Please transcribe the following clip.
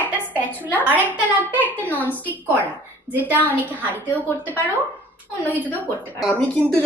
একটা স্প্যাচুলা, আর একটা লাগবে একটা ননস্টিক কড়া, যেটা অনেকে হাঁড়িতেও করতে পারো, অন্য কিছুতেও করতে পারো। আমি কিন্তু।